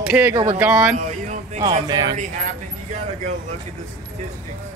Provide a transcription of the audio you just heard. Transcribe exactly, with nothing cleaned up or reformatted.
pig or we're gone. No, you don't think that's Oh, man. already happened? You gotta go look at the statistics.